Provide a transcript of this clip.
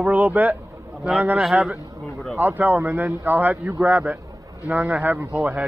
Over a little bit. Then I'm gonna have it. Move it over. I'll tell him, and then I'll have you grab it, and then I'm gonna have him pull ahead.